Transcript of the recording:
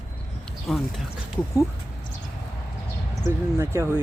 Он так, куку. Натягує.